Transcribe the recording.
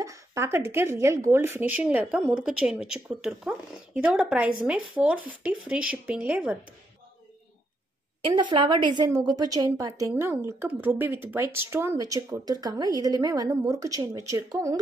பார்க்கறதுக்கே real gold ஃபினிஷிங்கில் இருக்க முறுக்கு செயின் வச்சு கொடுத்துருக்கோம். இதோட ப்ரைஸுமே 450 ஃப்ரீ ஷிப்பிங்லேயே வருது. இந்த ஃப்ளவர் டிசைன் முகப்பு செயின் பார்த்தீங்கன்னா உங்களுக்கு Ruby with white stone வச்சு கொடுத்துருக்காங்க. இதுலேயுமே வந்து முறுக்கு செயின் வச்சுருக்கோம்.